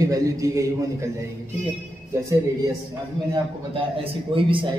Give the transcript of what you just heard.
Value दी गई है वो निकल जाएगी, ठीक है। जैसे रेडियस अभी मैंने आपको बताया, ऐसी कोई भी साइड।